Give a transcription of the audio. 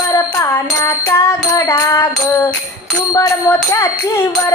वर पाण्याचा घडा ग. चुंबळ मोत्याची वर.